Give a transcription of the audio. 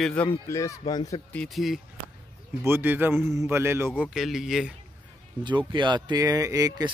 Tourism place बन सकती थी बुद्धिज़्म वाले लोगों के लिए जो कि आते हैं। एक।